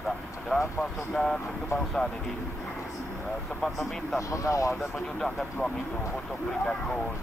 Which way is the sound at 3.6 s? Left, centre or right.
Centre.